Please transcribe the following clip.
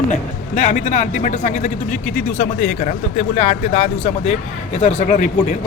नाही नाही, आम्ही त्यांना अल्टिमेटम सांगितलं की तुम्ही किती दिवसामध्ये हे कराल, तर ते बोलले 8 ते 10 दिवसामध्ये याचा सगळा रिपोर्ट येईल.